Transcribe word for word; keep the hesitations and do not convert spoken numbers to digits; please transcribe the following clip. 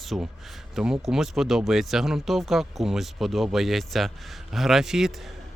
Тому комусь подобається ґрунтовка, комусь подобається графіт.